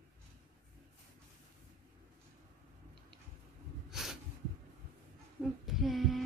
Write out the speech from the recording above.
Ok.